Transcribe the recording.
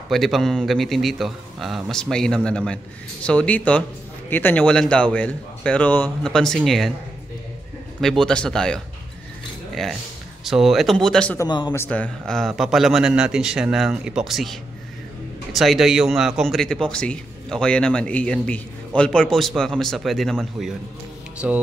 Pwede pang gamitin dito, mas mainam na naman. So dito, kita nyo walang dowel, pero napansin nyo yan, may butas na tayo. Ayan. So itong butas na ito mga kamusta, papalamanan natin siya ng epoxy. It's either yung concrete epoxy o kaya naman A and B. All purpose mga kamusta, pwede naman ho yun. So